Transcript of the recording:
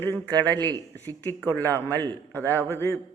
பெருங்கடலில் சிக்கிக்கொள்ளாமல், அதாவது.